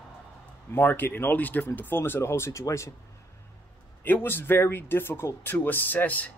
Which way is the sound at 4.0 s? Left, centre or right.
Left.